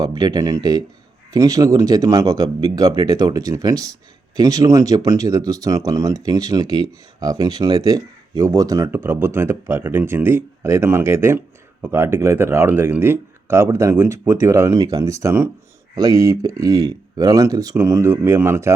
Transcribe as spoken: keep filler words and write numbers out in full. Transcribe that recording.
Update ఏంటంటే పెన్షన్ల గురించి అయితే మనకు ఒక బిగ్ అప్డేట్ అయితే ఒకటి వచ్చింది ఫ్రెండ్స్. పెన్షన్ల గురించి ఎప్పటి నుంచి అయితే చూస్తున్న కొంతమంది పెన్షన్లకి ఆ పెన్షన్లు అయితే ఇవ్వబోతున్నట్టు ప్రభుత్వం అయితే ప్రకటించింది. అదైతే మనకైతే ఒక ఆర్టికల్ అయితే రావడం జరిగింది. కాబట్టి దాని గురించి పూర్తి వివరాలను మీకు అందిస్తాను. అలాగే ఈ ఈ వివరాలను తెలుసుకునే ముందు మీరు మన ఛానల్.